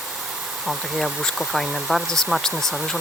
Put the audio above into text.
O, takie jabłuszko fajne, bardzo smaczne są. Już.